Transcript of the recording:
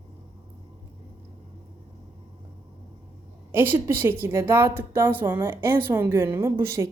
Eşit bir şekilde dağıttıktan sonra en son görünümü bu şekilde.